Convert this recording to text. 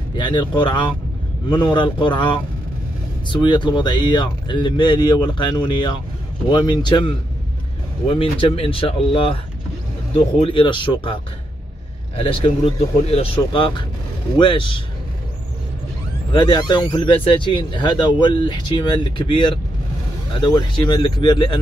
يعني القرعة من وراء القرعة، تسويه الوضعية المالية والقانونيه، ومن ثم ان شاء الله الدخول إلى الشقاق. علاش كنقولوا الدخول إلى الشقاق؟ واش غادي يعطيهم في البساتين؟ هذا هو الاحتمال الكبير، هذا هو الاحتمال الكبير، لأن.